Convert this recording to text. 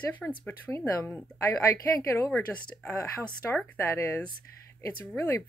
Difference between them, I can't get over just how stark that is. It's really